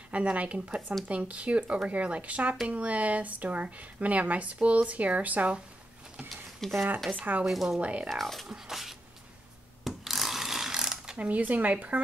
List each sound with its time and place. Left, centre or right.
0.1 s speech: right
6.6 s speech: centre
7.1 s speech: right
7.4 s speech: centre
7.8 s speech: right
8.1 s speech: centre
8.5 s speech: centre
9.8 s ratchet: centre
11.1 s speech: right